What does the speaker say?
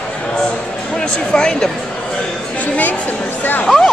Where does she find them? She makes them herself. Oh!